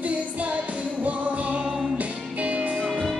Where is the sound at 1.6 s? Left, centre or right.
Centre.